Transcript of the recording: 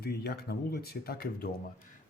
Як на вулиці, так і вдома.